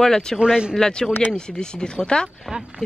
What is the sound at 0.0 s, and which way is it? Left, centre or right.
Speech, centre.